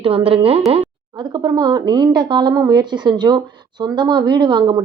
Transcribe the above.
வந்துருங்க. அதுக்கப்புறமா நீண்ட காலமாக முயற்சி செஞ்சோம் சொந்தமாக வீடு வாங்க முடியும்.